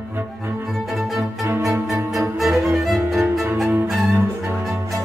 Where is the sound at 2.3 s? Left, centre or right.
Centre.